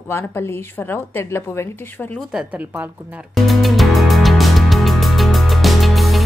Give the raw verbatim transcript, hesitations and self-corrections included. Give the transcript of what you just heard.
వానపల్లి ఈశ్వరరావు, తెడ్లపు వెంకటేశ్వర్లు తదితరులు పాల్గొన్నారు.